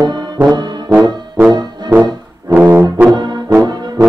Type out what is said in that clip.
(no speech)